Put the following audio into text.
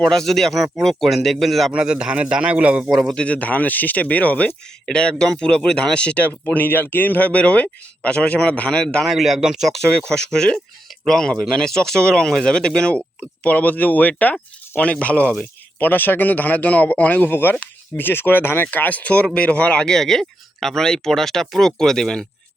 Potash যদি আপনারা প্রয়োগ করেন, দেখবেন যে আপনাদের ধানের দানাগুলো হবে, পরবর্তীতে ধানের শীষটা বের হবে, এটা একদম পুরোপুরি ধানের শীষটা নিরাল ক্লিনভাবে বের হবে। পাশাপাশি আপনার ধানের দানাগুলো একদম চকচকে খসখসে রং হবে, মানে চকচকে রং হয়ে যাবে। দেখবেন পরবর্তীতে ওয়েটটা অনেক ভালো হবে। পটাশ সার কিন্তু ধানের জন্য অনেক উপকার, বিশেষ করে ধানের কাশথোর বের হওয়ার আগে আগে আপনারা এই পটাশটা প্রয়োগ করে দেবেন।